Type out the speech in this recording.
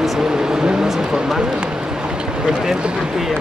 Más informal. Contento porque.